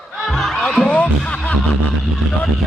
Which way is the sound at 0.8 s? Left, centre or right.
Left.